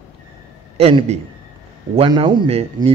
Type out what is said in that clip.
NB. Wanaume ni